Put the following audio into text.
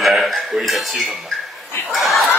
来活跃一下气氛吧。